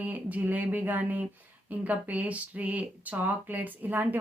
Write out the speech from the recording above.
జిలేబీ కానీ, ఇంకా pastry, chocolates ఇలాంటి.